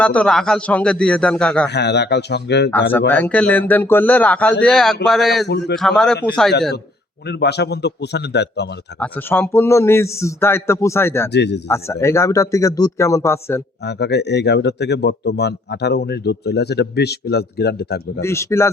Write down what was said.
তো রাখাল সঙ্গে দিয়ে দেন কাকা। হ্যাঁ, রাখাল সঙ্গে। আচ্ছা, ব্যাংকে লেনদেন করলে রাখাল দিয়ে একবারে খামারে পৌঁছাই দেন। উনির বাসা পর্যন্ত পৌঁছানোর দায়িত্ব আমার থাকে। আচ্ছা, সম্পূর্ণ নিজ দায়িত্ব পৌঁছাই দেন। জি জি জি। আচ্ছা, এই গাভীটার থেকে দুধ কেমন পাচ্ছেন? কাকা, এই গাভীটার থেকে বর্তমান 18-19 দুধ চলে আসে, এটা 20 প্লাস গ্যারান্টি থাকবে। 20 প্লাস।